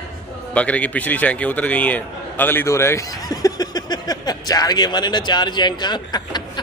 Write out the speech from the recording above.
बकरे की पिछली शैंकें उतर गई हैं, अगली दो रह गई। चार के माने ना चार शैंका।